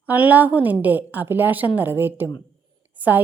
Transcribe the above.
അള്ളാഹു നിന്റെ അഭിലാഷം നിറവേറ്റും.